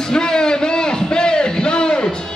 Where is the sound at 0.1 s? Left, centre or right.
Centre.